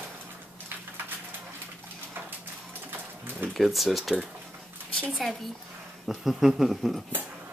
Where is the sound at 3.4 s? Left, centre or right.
Centre.